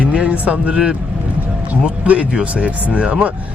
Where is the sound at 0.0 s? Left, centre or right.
Right.